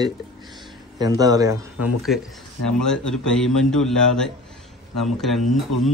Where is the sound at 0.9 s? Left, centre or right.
Centre.